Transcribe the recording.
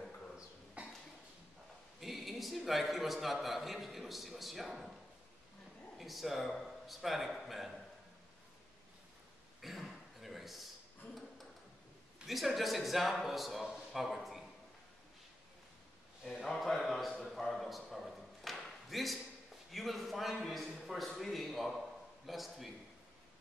He seemed like he was not, he was young. He's a Hispanic man. Anyways, these are just examples of poverty. And our title now is The Paradox of Poverty. This, you will find this in the first reading of last week.